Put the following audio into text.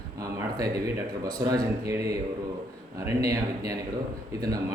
ಮಾಡ್ತಾಯಿದ್ದೀವಿ. ಡಾಕ್ಟರ್ ಬಸವರಾಜ್ ಅಂತ ಹೇಳಿ ಅವರು ಅರಣ್ಯ ವಿಜ್ಞಾನಿಗಳು ಇದನ್ನು.